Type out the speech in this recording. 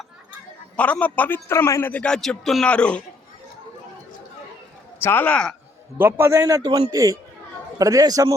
పరమ పవిత్రమైనదిగా చెప్తున్నారు. చాలా గొప్పదైనటువంటి ప్రదేశము.